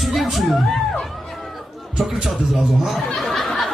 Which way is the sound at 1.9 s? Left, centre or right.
Centre.